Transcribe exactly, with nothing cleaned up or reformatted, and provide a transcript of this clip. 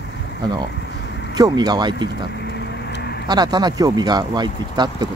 あの、興味が湧いてきた。新たな興味が湧いてきたってこと。